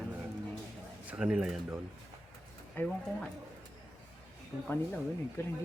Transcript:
Sa kanila yan doon. Aywan ko nga eh. Kung kanila, yun eh. Pero hindi.